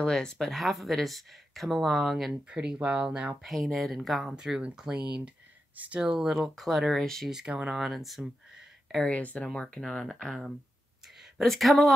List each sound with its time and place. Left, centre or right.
0.0 s speech: centre
0.6 s speech: centre
2.5 s speech: centre
3.4 s speech: centre
4.4 s speech: centre
7.2 s speech: centre
9.1 s speech: left
9.5 s speech: centre
11.3 s speech: centre